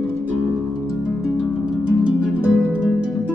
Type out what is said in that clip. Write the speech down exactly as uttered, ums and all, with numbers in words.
(no speech)